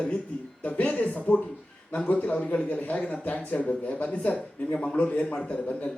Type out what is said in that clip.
ರೀತಿ, the way they supporting, ನನ್ಗೆ ಗೊತ್ತಿಲ್ಲ ಅವರಿಗಳಿಗೆಲ್ಲ ಹೇಗೆ ನಾನು thanks ಹೇಳ್ಬೇಕು. ಬನ್ನಿ ಸರ್, ನಿಮಗೆ ಮಂಗಳೂರಲ್ಲಿ ಏನು ಮಾಡ್ತಾರೆ, ಬನ್ನಿ.